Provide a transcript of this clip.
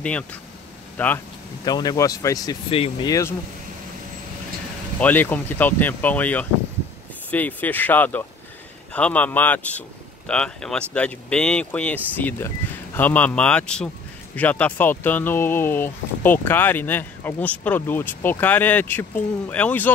Dentro, tá? Então o negócio vai ser feio mesmo. Olha aí como que tá o tempão aí, ó. Feio, fechado, ó. Hamamatsu, tá? É uma cidade bem conhecida. Hamamatsu. Já tá faltando Pocari, né? Alguns produtos. Pocari é tipo um.